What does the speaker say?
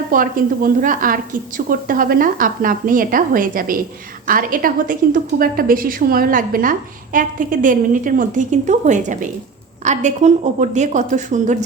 পর কিন্তু বন্ধুরা আর কিচ্ছু করতে হবে না, আপনা আপনি এটা হয়ে যাবে। আর এটা হতে কিন্তু খুব একটা বেশি সময়ও লাগবে না, 1 থেকে 1.5 মিনিটের মধ্যেই কিন্তু হয়ে যাবে। আর দেখুন ওপর দিয়ে কত সুন্দর।